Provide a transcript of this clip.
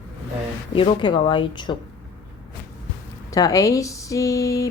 네. 이렇게가 Y축. 자, AC.